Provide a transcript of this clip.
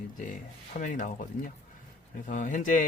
이제 화면이 나오거든요. 그래서 현재